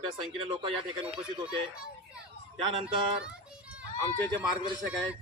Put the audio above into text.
मोठ्या संख्येने लोक या ठिकाणी उपस्थित होते. त्यानंतर आमचे जे मार्गदर्शक आहेत.